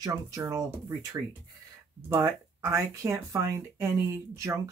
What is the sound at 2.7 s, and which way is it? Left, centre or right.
Speech, right.